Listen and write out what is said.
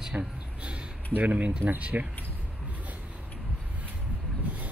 Yan. They're the maintenance here.